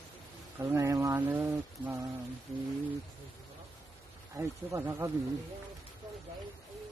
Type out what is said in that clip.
Kalngay manok, ma'am. Ay, tsuka na kami.